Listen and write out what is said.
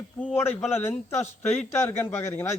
பூவோட இவ்வளோ லென்த்தாக ஸ்ட்ரைட்டாக இருக்கேன்னு பார்க்குறீங்களா?